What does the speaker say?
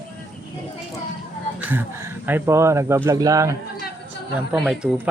Hi po, nagba-vlog lang. Yan po, may tupa.